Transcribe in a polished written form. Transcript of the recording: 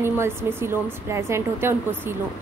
animals में सीलोम्स present होते हैं उनको